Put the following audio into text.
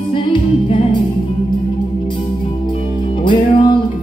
Same game. We're all looking.